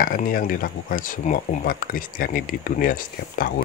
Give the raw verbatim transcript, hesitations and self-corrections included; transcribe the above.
Yang dilakukan semua umat Kristiani di dunia setiap tahun.